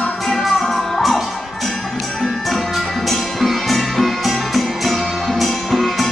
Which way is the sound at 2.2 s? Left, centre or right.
Centre.